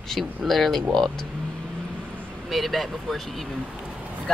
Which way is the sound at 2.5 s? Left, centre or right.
Centre.